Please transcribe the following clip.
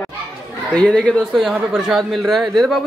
तो ये देखिए दोस्तों यहाँ पे प्रसाद मिल रहा है। दे दे बाबू।